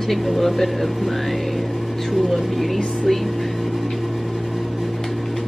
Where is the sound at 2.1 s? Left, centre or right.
Centre.